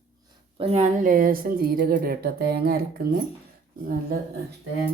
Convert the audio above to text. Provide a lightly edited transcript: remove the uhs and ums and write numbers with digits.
അപ്പോൾ ഞാൻ ലേശം ജീരകം ഇടുക കേട്ടോ. തേങ്ങ അരക്കുന്ന നല്ല തേങ്ങ.